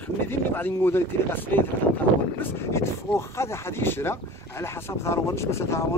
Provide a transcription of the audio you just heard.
Xenni dinni beɛḍ n yiwdan tiri ɣas tnayen tlata n tarwa-nnes, iteffeɣ waxxa ad iraḥ ad yecra, ɛla ḥasab tarwa-nnes, matalan tarwa-nnes